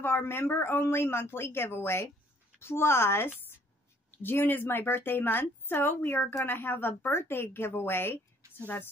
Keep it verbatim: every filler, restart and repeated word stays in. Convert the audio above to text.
Our member-only monthly giveaway. Plus, June is my birthday month, so we are gonna have a birthday giveaway. So that's